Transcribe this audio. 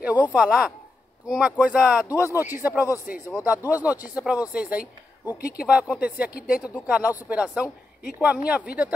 Eu vou falar uma coisa, duas notícias pra vocês. Eu vou dar duas notícias pra vocês aí, o que que vai acontecer aqui dentro do canal Superação e com a minha vida.